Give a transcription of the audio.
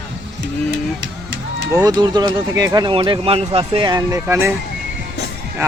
বহু দূর দূরান্ত থেকে এখানে অনেক মানুষ আসে। অ্যান্ড এখানে।